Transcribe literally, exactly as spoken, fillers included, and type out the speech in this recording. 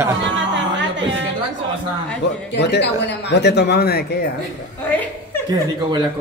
Yo pensé que otra cosa. Vos te, vos te tomás una de qué, ¿ah? Qué rico huele a